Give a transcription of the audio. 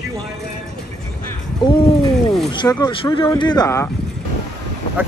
Oh, should we go and do that?